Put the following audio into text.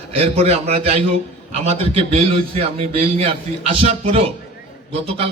এরপরে আমরা যাই হোক আমাদেরকে বেল হয়েছে, আমি বেল নিয়ে আসছি। আসার পরেও গতকাল।